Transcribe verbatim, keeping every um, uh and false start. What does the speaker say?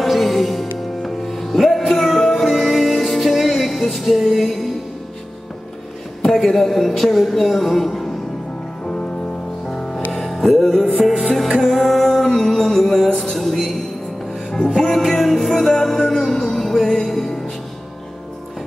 Let the roadies take the stage, pack it up and tear it down. They're the first to come and the last to leave, working for that minimum wage.